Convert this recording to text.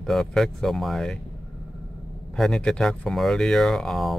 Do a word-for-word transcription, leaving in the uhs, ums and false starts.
The effects of my panic attack from earlier. Um,